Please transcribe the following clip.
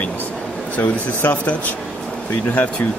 So this is soft touch, so you don't have to